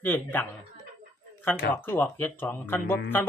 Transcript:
เลขดัง คันออกคือออก 72 คันบ่